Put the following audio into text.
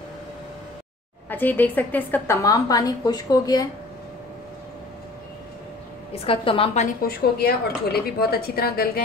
अच्छा, ये देख सकते हैं इसका तमाम पानी खुश्क हो गया है, इसका तमाम पानी खुश्क हो गया और छोले भी बहुत अच्छी तरह गल गए।